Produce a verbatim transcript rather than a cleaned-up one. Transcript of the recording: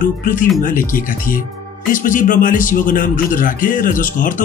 पृथ्वीमा लेखिएका थिए। त्यसपछि ब्रह्माले शिवको नाम रुद्र राखे र जसको अर्थ।